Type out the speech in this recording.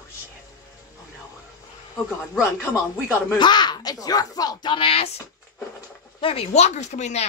Oh, shit. Oh, no. Oh, God, run. Come on. We gotta move. Ha! It's your fault, dumbass! There be walkers coming now.